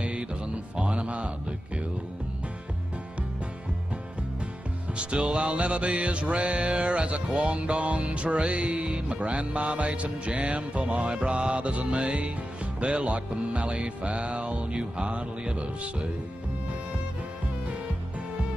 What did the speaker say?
He doesn't find 'em hard to kill. Still, they'll never be as rare as a quandong tree. My grandma made some jam for my brothers and me. They're like the mallee fowl you hardly ever see.